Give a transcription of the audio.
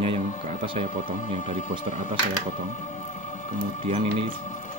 Yang ke atas saya potong, yang dari booster atas saya potong. Kemudian ini.